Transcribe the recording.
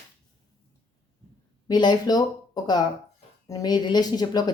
మీ లైఫ్లో ఒక, మీ రిలేషన్షిప్లో ఒక.